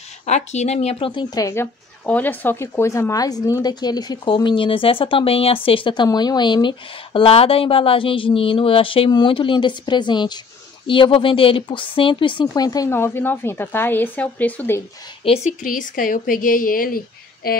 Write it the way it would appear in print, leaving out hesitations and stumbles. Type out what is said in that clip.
Aqui na minha pronta entrega. Olha só que coisa mais linda que ele ficou, meninas. Essa também é a cesta tamanho M, lá da Embalagens Nino. Eu achei muito lindo esse presente. E eu vou vender ele por R$ 159,90, tá? Esse é o preço dele. Esse Crisca, eu peguei ele.